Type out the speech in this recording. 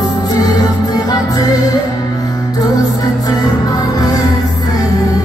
Tu raté tout ce que tu m'as laissé.